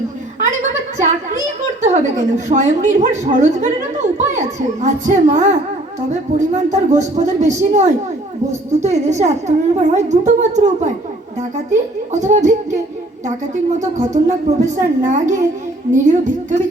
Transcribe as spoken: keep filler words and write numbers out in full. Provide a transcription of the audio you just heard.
আরে বাবা, চাকরি করতে হবে কেন? স্বয়ং নির্ভর স্বরোজগারেরও তো উপায় আছে। আছে মা, তবে পরিমাণ তার গোষ্পদের বেশি নয়। বস্তুত এদেশে আত্মনির্ভর হয় দুটো মাত্র উপায়, ডাকাতি অথবা ভিক্ষে। ডাকাতির মতো খতরনাক প্রফেশন না গিয়ে নিরীহ ভিক্ষা।